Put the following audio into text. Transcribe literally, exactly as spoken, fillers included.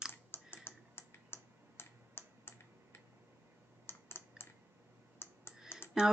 Now,